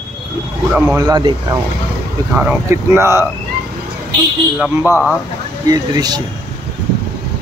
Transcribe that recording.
पूरा मोहल्ला देख रहा हूँ, दिखा रहा हूँ कितना लंबा ये दृश्य।